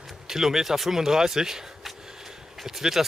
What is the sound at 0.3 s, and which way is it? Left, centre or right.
Speech, centre.